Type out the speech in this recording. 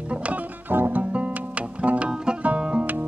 (no speech)